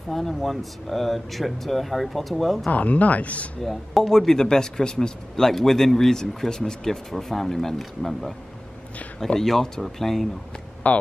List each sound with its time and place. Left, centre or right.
0.1 s speech: centre
2.7 s speech: left
3.6 s speech: centre
10.8 s speech: left